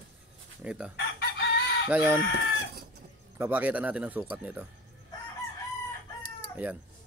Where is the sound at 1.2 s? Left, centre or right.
Left.